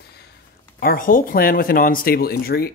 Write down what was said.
Our whole plan with an unstable injury